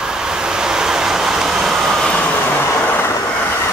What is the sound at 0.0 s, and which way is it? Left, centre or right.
Vehicle, centre.